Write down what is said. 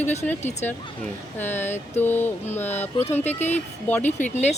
এডুকেশনের টিচার। তো প্রথম থেকেই বডি ফিটনেস।